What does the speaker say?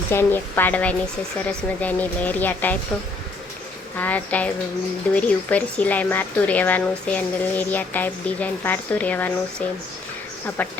Design એક પાડવાની છે, સરસ મજાની લહેરિયા ટાઈપ. આ ટાઈપ દોરી ઉપર સિલાઈ મારતું રહેવાનું છે અને લહેરિયા ટાઈપ ડિઝાઇન પાડતું રહેવાનું છે. આ પટ્ટા.